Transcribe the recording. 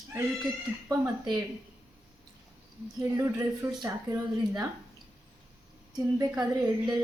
ಇದಕ್ಕೆ ತುಪ್ಪ ಮತ್ತು ಎಳ್ಳು, ಡ್ರೈ ಫ್ರೂಟ್ಸ್ ಹಾಕಿರೋದ್ರಿಂದ ತಿನ್ನಬೇಕಾದ್ರೆ ಎಳ್ಳೆಲ್ಲ.